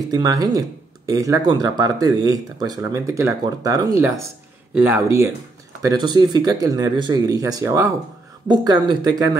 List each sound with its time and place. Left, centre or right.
0.1 s speech: centre